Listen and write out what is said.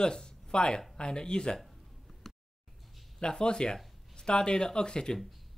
Earth, fire, and ether. Lavoisier studied oxygen.